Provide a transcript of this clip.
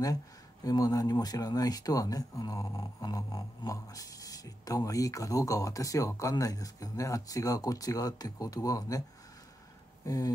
ね、まあ何も知らない人はね、まあ知った方がいいかどうかは私は分かんないですけどね、あっち側こっち側って言葉はね。